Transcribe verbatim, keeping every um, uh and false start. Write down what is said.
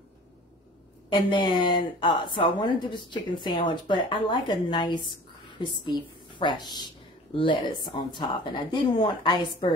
And then, uh, so I want to do this chicken sandwich, but I like a nice, crispy, fresh lettuce on top. And I didn't want iceberg.